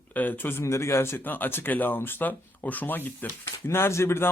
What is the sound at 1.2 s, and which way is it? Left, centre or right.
Speech, left.